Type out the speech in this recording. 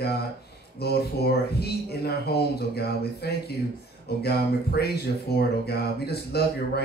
God, Lord, for heat in our homes, oh God. We thank you, oh God. We praise you for it, oh God. We just love you right.